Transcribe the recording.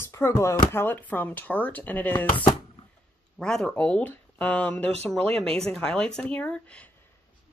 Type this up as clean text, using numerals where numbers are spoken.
ProGlow palette from Tarte, and it is rather old. There's some really amazing highlights in here.